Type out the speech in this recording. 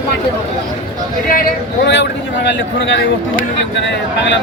কোন গায়ে উঠে ভাঙালে কোন গায়ে। পাগলা।